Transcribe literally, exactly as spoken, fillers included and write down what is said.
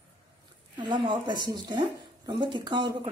நல்லா மாவு பிசைஞ்சிட்டேன். ரொம்ப திக்காகவும் இருக்கக்கூடாது.